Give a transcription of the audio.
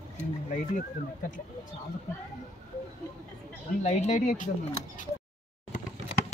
లైట్గా ఎక్కుతుంది, ఎక్కట్లే, చాలా తక్కువ ఎక్కుతుంది, లైట్గా ఎక్కుతుంది.